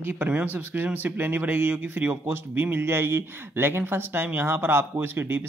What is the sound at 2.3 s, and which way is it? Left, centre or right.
Speech, right.